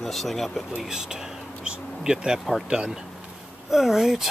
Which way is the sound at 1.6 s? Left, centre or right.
Centre.